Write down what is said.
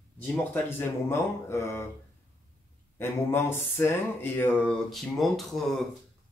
D'immortaliser un moment sain et qui montre.